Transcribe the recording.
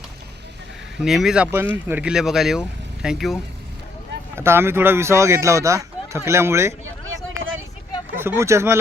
नेहमीच आपण गडकिल्ले बघायला येऊ. Thank you. आता आम्ही थोडा विसावा घेतला होता थकल्यामुळे. सुबू चष्मा.